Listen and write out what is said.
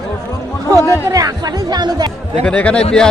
দেখুন এখানে পেঁয়াজ।